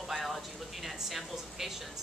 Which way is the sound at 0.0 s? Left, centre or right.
Centre.